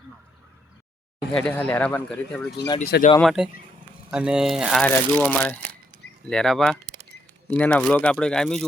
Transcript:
હેડે હા લેરાબાન કરી આપણે જૂના ડીસા જવા માટે. અને આ રાજુ અમારે લેરાબા, એના વ્લોગ આપણે કાયમી.